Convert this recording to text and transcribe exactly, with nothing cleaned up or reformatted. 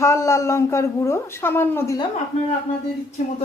ঝাল লাল লঙ্কার গুঁড়ো সামান্য দিলাম, আপনারা আপনাদের ইচ্ছে মতো।